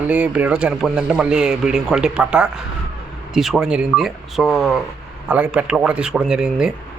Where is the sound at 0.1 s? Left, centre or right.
Centre.